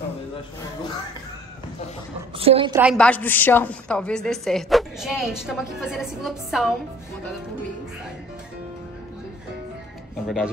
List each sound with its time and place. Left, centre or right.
2.3 s a woman's voice: centre
2.8 s a woman's voice: centre
10.2 s a woman's voice: centre